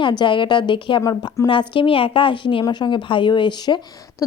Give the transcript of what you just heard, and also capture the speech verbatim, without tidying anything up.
আর জায়গাটা দেখে আমার মানে আজকে আমি একা আসিনি, আমার সঙ্গে ভাইও এসছে। তো।